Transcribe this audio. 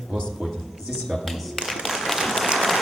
Господь. Зі святом вас!